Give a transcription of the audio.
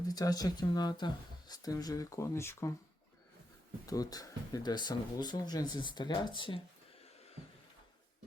Дитяча кімната з тим же віконечком. Тут іде санвузол вже з інсталяції.